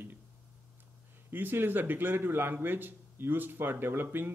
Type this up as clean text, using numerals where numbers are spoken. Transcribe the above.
ECL is a declarative language used for developing